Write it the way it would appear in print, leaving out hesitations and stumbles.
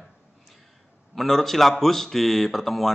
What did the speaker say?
Menurut silabus di pertemuan